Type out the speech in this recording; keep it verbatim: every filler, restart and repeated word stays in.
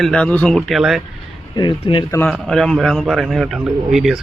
എല്ലാ ദിവസവും കുട്ടികളെ എഴുത്തിനിരുത്തണ ഒരു അമ്പലമെന്ന് പറയുന്നത് കേട്ടിട്ടുണ്ട് വീഡിയോസ്.